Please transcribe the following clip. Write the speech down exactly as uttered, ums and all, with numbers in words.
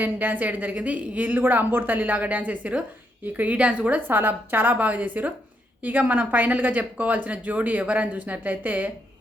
Dance చేయడం జరిగింది. వీళ్ళు కూడా అంబోరు తల్లి లాగా డ్యాన్స్ చేసారు. ఇక ఈ డ్యాన్స్ కూడా చాలా చాలా బాగా చేసారు. ఇక మనం ఫైనల్గా చెప్పుకోవాల్సిన జోడీ ఎవరని చూసినట్లయితే.